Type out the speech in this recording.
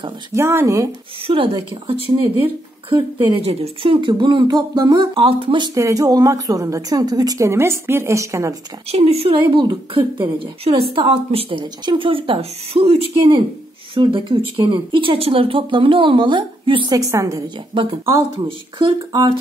Kalır. Yani şuradaki açı nedir? 40 derecedir. Çünkü bunun toplamı 60 derece olmak zorunda. Çünkü üçgenimiz bir eşkenar üçgen. Şimdi şurayı bulduk, 40 derece. Şurası da 60 derece. Şimdi çocuklar şu üçgenin, şuradaki üçgenin iç açıları toplamı ne olmalı? 180 derece. Bakın 60, 40 artı